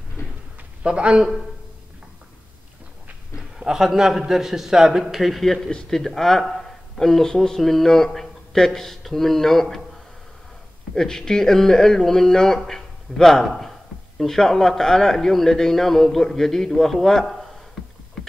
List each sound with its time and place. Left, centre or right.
0.8 s a man's voice: centre
3.3 s a man's voice: centre
11.0 s a man's voice: centre